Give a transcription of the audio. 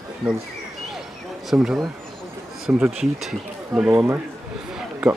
Another Scimitar there. Scimitar GT, another one there. Got